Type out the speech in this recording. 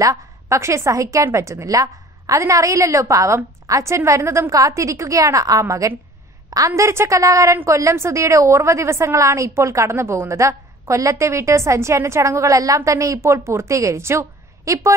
പക്ഷേ സഹിക്കാൻ പറ്റുന്നില്ല. അതിനറിയില്ലല്ലോ പാവം. അച്ഛൻ വരുന്നതും കാത്തിരിക്കുകയാണ് ആ മകൻ. അന്തരിച്ച കലാകാരൻ കൊല്ലം സുധിയുടെ ഓർമ്മ ദിവസങ്ങളാണ് ഇപ്പോൾ കടന്നു പോകുന്നത്. കൊല്ലത്തെ വീട്ടിൽ സഞ്ചയന ചടങ്ങുകളെല്ലാം തന്നെ ഇപ്പോൾ പൂർത്തീകരിച്ചു. ഇപ്പോൾ.